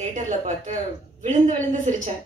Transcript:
தேட்டரில் பார்த்து விழுந்து விழுந்து சிரித்தேன்.